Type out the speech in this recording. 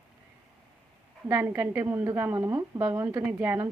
దానికంటే ముందుగా మనము భగవంతుని ధ్యానం.